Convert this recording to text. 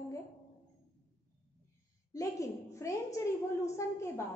होंगे। लेकिन French revolution के बाद।